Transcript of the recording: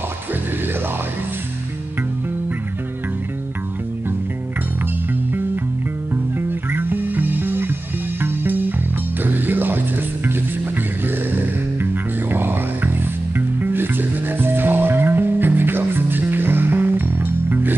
When you realize. The realization gives him a new year, new eyes. Rejuvenates his heart and becomes a thinker.